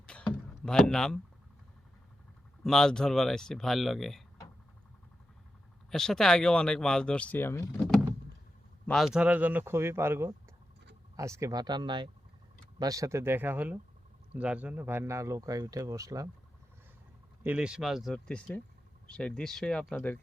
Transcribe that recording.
ভাইয়ের নাম। মাছ ধরবার আইছি ভাইয়ের লগে। এর সাথে আগেও অনেক মাছ ধরছি আমি। মাছ ধরার জন্য খুবই পারগত। আজকে ভাটার নাই, ভাইয়ের সাথে দেখা হলো, যার জন্য ভাইয়ের না নৌকায় উঠে বসলাম। ইলিশ মাছ ধরতেছে, সেই দৃশ্যই আপনাদের।